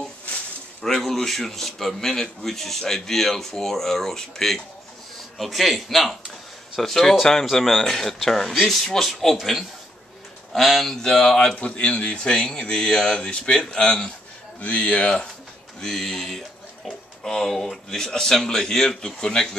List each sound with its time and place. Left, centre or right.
0.8 s a man's voice: centre
11.0 s speech: centre
15.8 s speech: centre